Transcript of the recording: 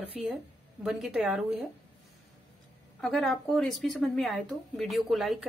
बर्फी है बन के तैयार हुई है। अगर आपको रेसिपी समझ में आए तो वीडियो को लाइक।